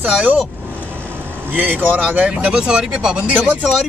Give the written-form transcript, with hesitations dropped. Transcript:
से आए हो? ये एक और आ गए। डबल सवारी पे पाबंदी। डबल सवारी।